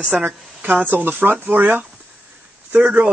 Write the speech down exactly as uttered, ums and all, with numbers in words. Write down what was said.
Center console in the front for you. Third row.